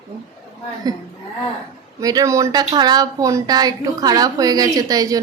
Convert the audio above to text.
মেয়েটার মনটা খারাপ, ফোনটা একটু খারাপ হয়ে গেছে, তাই জন্য।